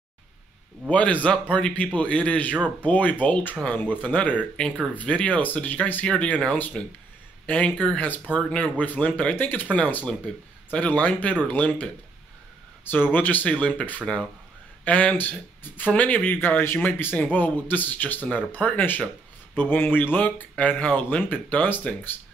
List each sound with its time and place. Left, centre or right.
0.8 s speech: left
8.4 s speech: centre
8.7 s speech: left
12.9 s speech: left
16.3 s speech: left